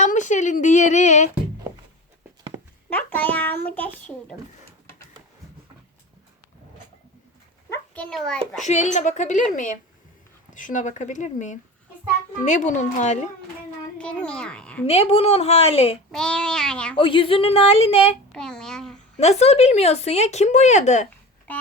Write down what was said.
Yanmış elin diğeri. Bak ayağımı da sürdüm. Bak yine var bak. Şu eline bakabilir miyim? Şuna bakabilir miyim? Ne bunun hali? Bilmiyorum. Ne bunun hali? Bilmiyorum. O yüzünün hali ne? Bilmiyorum. Nasıl bilmiyorsun ya? Kim boyadı?